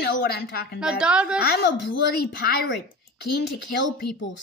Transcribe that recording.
Know what I'm talking about. Now, Doglet. I'm a bloody pirate, keen to kill people.